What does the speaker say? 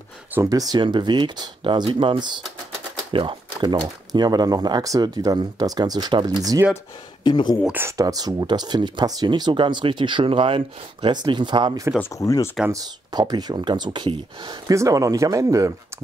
so ein bisschen bewegt. Da sieht man es. Ja, genau. Hier haben wir dann noch eine Achse, die dann das Ganze stabilisiert. In Rot dazu. Das finde ich passt hier nicht so ganz richtig schön rein. Restlichen Farben, ich finde das Grün ist ganz poppig und ganz okay. Wir sind aber noch nicht am Ende.